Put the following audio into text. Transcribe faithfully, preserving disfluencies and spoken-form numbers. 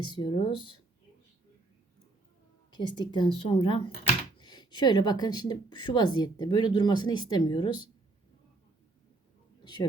Kesiyoruz. Kestikten sonra şöyle bakın, şimdi şu vaziyette böyle durmasını istemiyoruz. Şöyle.